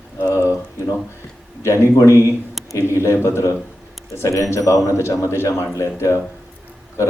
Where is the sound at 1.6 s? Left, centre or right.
Left.